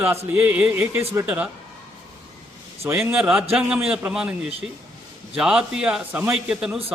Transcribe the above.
అసలు ఏ ఏ ఏ కేసు పెట్టారా? స్వయంగా రాజ్యాంగం మీద ప్రమాణం చేసి జాతీయ సమైక్యతను.